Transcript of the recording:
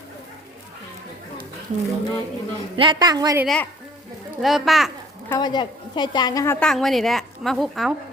และตั้งไว้นี่แหละ เลยป้า ถ้าว่าจะใช้จานก็เฮาตั้งไว้นี่แหละ มาฮุบเอา